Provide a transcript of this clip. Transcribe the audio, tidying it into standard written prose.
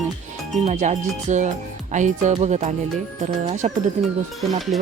नाही. मी माझ्या आजीचं, आईचं बघत आलेले. तर अशा पद्धतीने बस त्यांना आपले.